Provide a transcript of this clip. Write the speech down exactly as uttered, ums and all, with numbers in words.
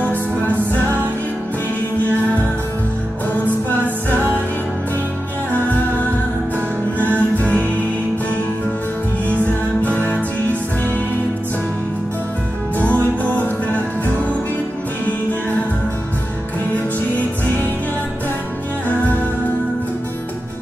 Спасает меня, Он спасает меня навеки из объятий смерти. Мой Бог так любит меня, крепче день ото дня.